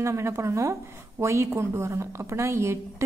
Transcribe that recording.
நம்ம என்ன பண்ணணும்? ஒய் கொண்டு வரணும். அப்படின்னா 8.